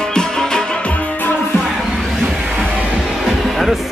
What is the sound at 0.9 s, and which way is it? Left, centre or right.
Music, left.